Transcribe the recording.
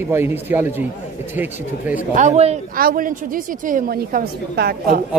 In his theology, it takes you to a place called hell. I will introduce you to him when he comes back.